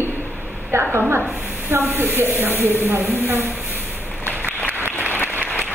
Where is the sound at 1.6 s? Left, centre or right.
Right.